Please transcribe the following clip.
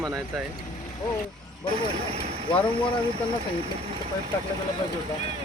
म्हणायचं आहे. हो, बरोबर आहे ना. वारंवार आम्ही त्यांना सांगितलं की इथं पाईप टाकला गेला पाहिजे होता.